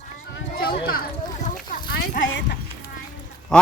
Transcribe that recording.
ಚೌಕ. ಆಯತ.